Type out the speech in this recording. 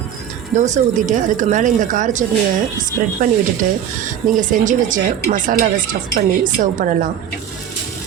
தோசை ஊற்றிட்டு அதுக்கு மேலே இந்த கார சட்னியை ஸ்ப்ரெட் பண்ணி விட்டுட்டு நீங்கள் செஞ்சு வச்ச மசாலாவை ஸ்டஃப் பண்ணி சர்வ் பண்ணலாம்.